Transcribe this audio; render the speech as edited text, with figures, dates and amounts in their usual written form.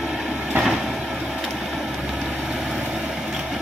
(no speech)